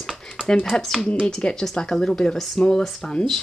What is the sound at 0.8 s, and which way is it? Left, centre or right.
Speech, centre.